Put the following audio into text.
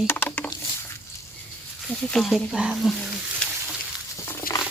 ไปใส่ป่าบ่